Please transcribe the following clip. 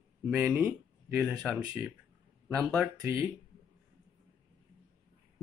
many relationship. Number 3.